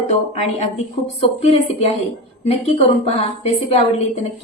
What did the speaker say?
होतो आणि अगदी खूप सोपी रेसिपी आहे, नक्की करून पहा. रेसिपी आवडली तर नक्की.